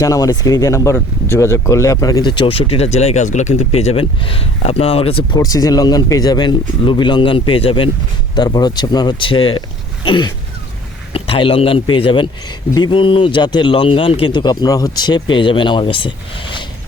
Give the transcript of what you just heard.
আমার স্ক্রিনে দেওয়া নাম্বার যোগাযোগ করলে আপনারা কিন্তু 64টা জেলায় গাছগুলো কিন্তু পেয়ে যাবেন। আপনারা আমার কাছে four season longan পেয়ে যাবেন, লুবি লঙ্গান পেয়ে যাবেন, তারপর হচ্ছে আপনার হচ্ছে থাই লঙ্গান পেয়ে যাবেন। বিভিন্ন জাতের লঙ্গান কিন্তু আপনারা হচ্ছে পেয়ে যাবেন আমার কাছে।